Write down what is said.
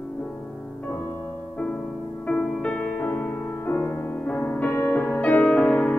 (no speech)